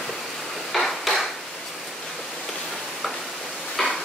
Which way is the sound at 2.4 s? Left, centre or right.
Centre.